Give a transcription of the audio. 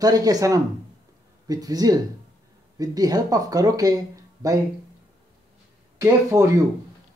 Tarike Sanam with whistle with the help of karaoke by K4U.